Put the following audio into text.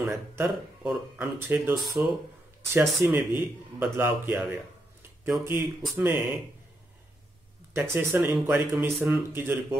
69 और अनुच्छेद 286 में भी बदलाव किया गया, क्योंकि उसमें taxation inquiry commission की जो रिपोर्ट।